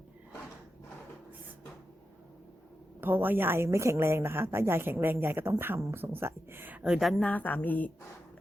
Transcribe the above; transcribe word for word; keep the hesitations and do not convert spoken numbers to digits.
เพราะว่ายายไม่แข็งแรงนะคะ ถ้ายายแข็งแรงยายก็ต้องทำสงสัย เออด้านหน้าสามี